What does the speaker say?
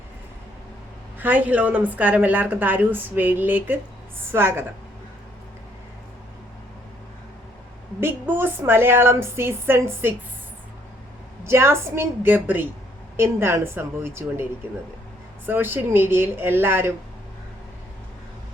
Hi, hello, നമസ്കാരം. എല്ലാവർക്കും താരൂസ് വേൾഡിലേക്ക് സ്വാഗതം. Big boss Malayalam season 6, Jasmine Gabri, എന്താണ് സംഭവിച്ചുകൊണ്ടിരിക്കുന്നത്? സോഷ്യൽ മീഡിയയിൽ എല്ലാവരും.